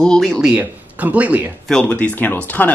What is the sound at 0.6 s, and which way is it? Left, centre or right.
Speech, right.